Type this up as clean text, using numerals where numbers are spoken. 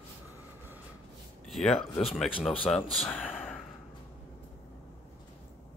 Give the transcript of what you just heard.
Yeah, this makes no sense.